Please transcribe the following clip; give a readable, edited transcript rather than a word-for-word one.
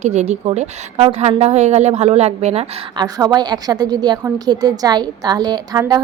Ready করে, কারণ ঠান্ডা হয়ে গেলে ভালো লাগবে না। আর সবাই একসাথে যদি এখন খেতে যাই তাহলে ঠান্ডা।